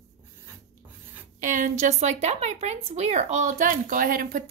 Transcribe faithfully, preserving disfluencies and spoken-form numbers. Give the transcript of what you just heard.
And just like that, my friends, we are all done. Go ahead and put